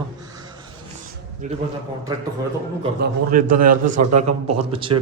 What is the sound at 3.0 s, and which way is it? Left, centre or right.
A man's voice, right.